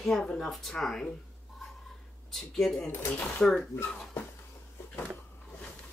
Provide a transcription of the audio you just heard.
Have enough time to get in a third meal.